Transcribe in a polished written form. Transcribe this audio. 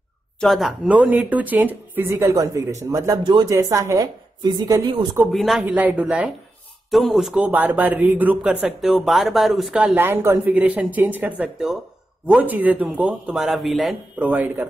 चौथा, no need to change physical configuration, मतलब जो जैसा है फिजिकली उसको बिना हिलाए डुलाए तुम उसको बार बार रीग्रुप कर सकते हो, बार बार उसका LAN configuration change कर सकते हो। वो चीजें तुमको तुम्हारा वीलैन प्रोवाइड करता।